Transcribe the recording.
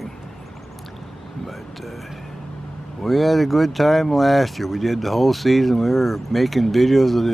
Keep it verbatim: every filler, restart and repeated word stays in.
But uh, we had a good time last year. We did the whole season. We were making videos of the